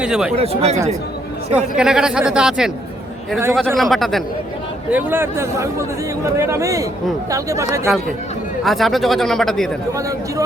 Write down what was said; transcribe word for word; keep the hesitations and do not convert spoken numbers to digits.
ভাই। আচ্ছা আচ্ছা। তো কেনাকাটার সাথে তো আছেন, একটু যোগাযোগ নাম্বারটা দেন। এগুলা আমি বলতেছি, এগুলা রেট আমি হুম। কালকে বাসায়। কালকে। আচ্ছা, আপনার যোগাযোগ নাম্বারটা দিয়ে দেন। জিরো।